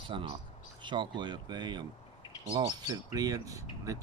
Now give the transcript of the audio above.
Sanāk, šalkojot vējam. Lauzts ir priedis, ne.